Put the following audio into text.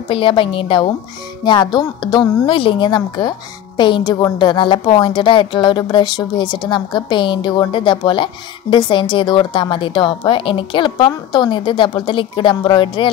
കുഴപ്പമില്ല, ഭംഗിയുണ്ടാവും. ഇനി അതും ഇതൊന്നും ഇല്ലെങ്കിൽ നമുക്ക് പെയിൻറ്റ് കൊണ്ട് നല്ല പോയിൻറ്റഡ് ആയിട്ടുള്ള ഒരു ബ്രഷ് ഉപയോഗിച്ചിട്ട് നമുക്ക് പെയിൻറ്റ് കൊണ്ട് ഇതേപോലെ ഡിസൈൻ ചെയ്ത് കൊടുത്താൽ മതി കേട്ടോ. അപ്പോൾ എനിക്ക് എളുപ്പം തോന്നിയത് ഇതേപോലത്തെ ലിക്വിഡ് എംബ്രോയ്ഡറി.